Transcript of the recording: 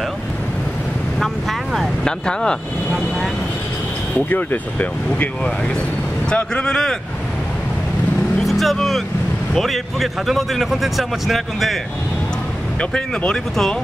5 tháng rồi. 5 tháng à? 5 tháng. 5개월 되셨대요. 5개월, 알겠습니다. 자, 그러면은 노숙자분 머리 예쁘게 다듬어 드리는 컨텐츠 한번 진행할 건데 옆에 있는 머리부터.